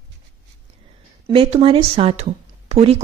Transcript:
मैं तुम्हारे साथ हूँ, पूरी।